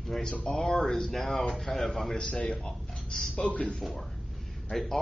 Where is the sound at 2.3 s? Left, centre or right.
Centre.